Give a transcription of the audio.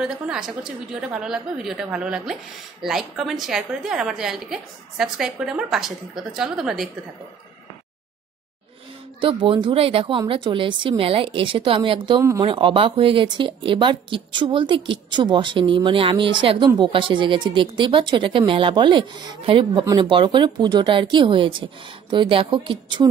দেখো না, আশা করছি ভিডিওটা ভালো লাগবে। ভিডিওটা ভালো লাগলে like, comment, share করে দিও, আর আমার চ্যানেলটিকে সাবস্ক্রাইব করে আমার পাশে থেকো। তো চলো তোমরা দেখতে থাকো। তো বন্ধুরাই দেখো আমরা চলে এসেছি মেলায়। এসে তো আমি একদম মানে অবাক হয়ে গেছি। এবার কিচ্ছু বলতে কিচ্ছু বসেনি, মানে আমি এসে একদম বোকা সেজে গেছি। দেখতেই পাচ্ছ এটাকে মেলা বলে, খালি মানে বড় করে পুজোটা আর কি হয়েছে। তো দেখো কিচ্ছু।